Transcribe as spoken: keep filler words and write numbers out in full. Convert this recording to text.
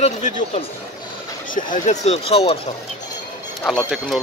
هذا الفيديو قال شي حاجات الخوارقه. على.